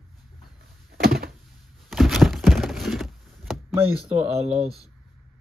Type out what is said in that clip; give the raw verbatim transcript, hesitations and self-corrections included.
Ma isto alles.